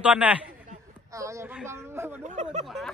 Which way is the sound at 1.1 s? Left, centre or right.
Centre.